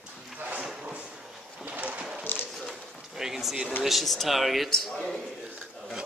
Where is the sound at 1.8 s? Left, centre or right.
Right.